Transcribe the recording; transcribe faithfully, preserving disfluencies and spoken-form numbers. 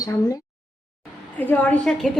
সামনে। এই যে অরিশা খেতে।